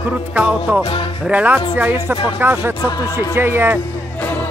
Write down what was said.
Krótka oto relacja. Jeszcze pokażę, co tu się dzieje.